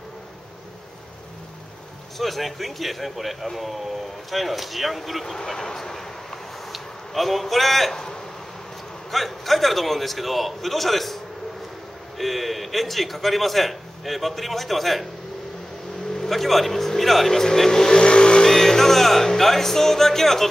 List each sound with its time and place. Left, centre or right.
2.1 s a man's voice: centre
5.2 s a man's voice: centre
7.9 s a sound: centre
9.1 s a man's voice: centre
12.2 s a man's voice: centre
16.2 s speech: centre
17.9 s vehicle: left
18.4 s speech: centre